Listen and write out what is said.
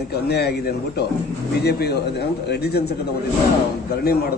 ಅನ್ಯಾಯ ಆಗಿದೆ ಅಂದ್ಬಿಟ್ಟು ಬಿಜೆಪಿ ರೆಡ್ಡಿ ಜನಸಂಘದ ವತಿಯಿಂದ ಧರಣಿ ಮಾಡೋದು.